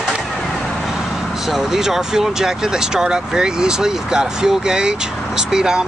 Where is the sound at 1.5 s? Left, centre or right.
Centre.